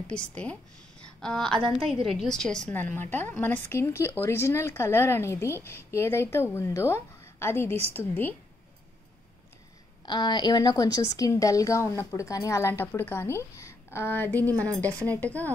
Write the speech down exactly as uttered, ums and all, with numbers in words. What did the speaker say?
అనిపిస్తే అదంతా ఇది రెడ్యూస్ చేస్తుంది అనమాట. మన స్కిన్కి ఒరిజినల్ కలర్ అనేది ఏదైతే ఉందో అది ఇది ఇస్తుంది. ఏమన్నా కొంచెం స్కిన్ డల్గా ఉన్నప్పుడు కానీ అలాంటప్పుడు కానీ దీన్ని మనం డెఫినెట్గా.